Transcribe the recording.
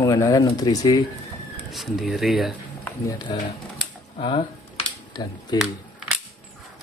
Menggunakan nutrisi sendiri ya. Ini ada A dan B.